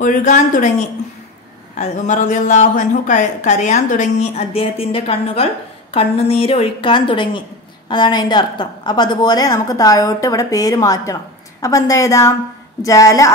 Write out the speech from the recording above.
ഒഴുകാൻ തുടങ്ങി. ഉമർ റളിയല്ലാഹു അൻഹു കരയാൻ തുടങ്ങി, അദ്ദേഹത്തിന്റെ കണ്ണുകൾ കണ്ണുനീര് ഒഴുക്കാൻ തുടങ്ങി. അതാണ് അതിന്റെ അർത്ഥം. അപ്പം അതുപോലെ നമുക്ക് താഴോട്ട് ഇവിടെ പേര് മാറ്റണം. അപ്പം എന്താ എഴുതാം? ജഅല.